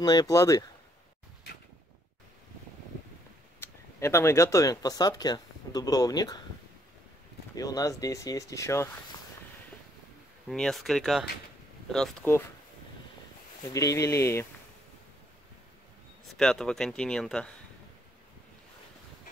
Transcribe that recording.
Плоды. Это мы готовим к посадке дубровник. И у нас здесь есть еще несколько ростков гревелеи с пятого континента.